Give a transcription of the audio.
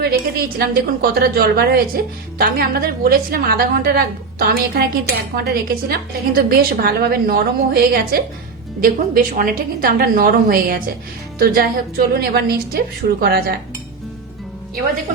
রেখে দিয়েছিলাম, দেখুন কতটা জল বার হয়েছে। তো আমি আপনাদের বলেছিলাম আধা ঘন্টা রাখবো, তো আমি এখানে কিন্তু 1 ঘন্টা রেখেছিলাম। এটা কিন্তু বেশ ভালোভাবে নরমও হয়ে গেছে, দেখুন বেশ অনেকটা কিন্তু আমরা নরম হয়ে গেছে। তো যাই হোক, চলুন এবার নেক্সট স্টেপ শুরু করা যাক। এবার দেখুন।